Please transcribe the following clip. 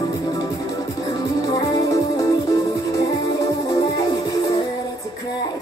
I didn't wanna leave, I didn't wanna lie, started to cry.